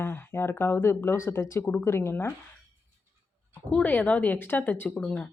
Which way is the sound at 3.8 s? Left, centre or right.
Left.